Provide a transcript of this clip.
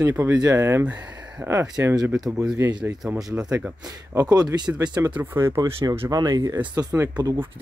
Nie powiedziałem, a chciałem, żeby to było zwięźle i to może dlatego. Około 220 metrów powierzchni ogrzewanej, stosunek podłogówki